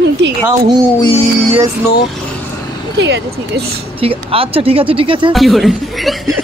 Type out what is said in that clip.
ঠিক আছে। হ্যাঁ, হু, ইয়েস, নো। ঠিক আছে, ঠিক আছে। ঠিক, আচ্ছা, ঠিক আছে, ঠিক আছে।